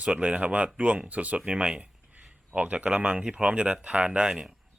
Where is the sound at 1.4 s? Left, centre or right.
Right.